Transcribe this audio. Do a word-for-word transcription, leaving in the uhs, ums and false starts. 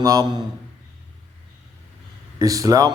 നാം ഇസ്ലാം.